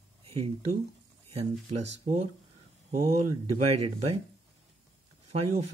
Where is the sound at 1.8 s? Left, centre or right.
Right.